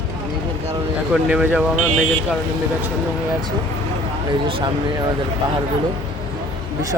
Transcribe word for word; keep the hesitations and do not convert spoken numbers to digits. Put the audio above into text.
মেঘের কারণে। এখন নেমে যাবো আমরা, মেঘের কারণে মেঘাচ্ছন্ন হয়ে আছে। এই যে সামনে আমাদের পাহাড়গুলো বিশাল।